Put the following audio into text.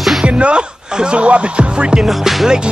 Speaking up, so I've been freaking late.